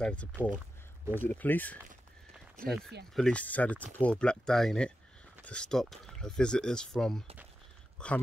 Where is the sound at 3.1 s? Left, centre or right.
Centre.